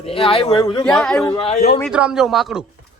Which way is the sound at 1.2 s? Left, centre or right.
Centre.